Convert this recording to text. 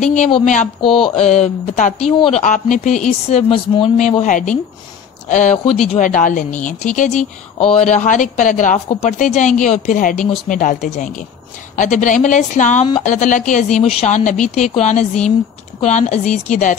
है वो मैं आपको बताती हूँ और आपने फिर इस मजमून में वो हेडिंग खुद ही जो है डाल लेनी है, ठीक है जी। और हर एक पैराग्राफ को पढ़ते जाएंगे और फिर हेडिंग उसमें डालते जाएंगे। हज़रत इब्राहीम अलैहिस्सलाम अल्लाह ताला के अज़ीम शान नबी थे। कुरान अज़ीज़ की हिदायत।